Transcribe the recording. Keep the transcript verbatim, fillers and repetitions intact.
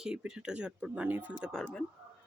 এই পিঠাটা ঝটপট বানিয়ে ফেলতে পারবেন।